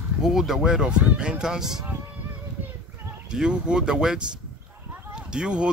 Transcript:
Hold the word of repentance? Do you hold the words? Do you hold